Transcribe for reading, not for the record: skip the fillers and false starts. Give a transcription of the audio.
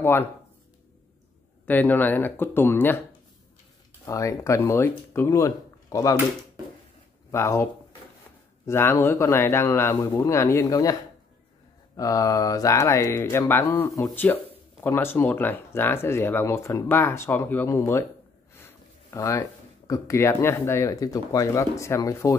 Carbon. Tên nó này là Custom nhá. Đấy, cần mới cứng luôn, có bao đựng và hộp. Giá mới con này đang là 14.000 yên các nhá. Giá này em bán 1 triệu. Con mã số 1 này giá sẽ rẻ bằng 1/3 so với khi bác mua mới. Đấy, cực kỳ đẹp nhá. Đây lại tiếp tục quay cho bác xem cái phôi.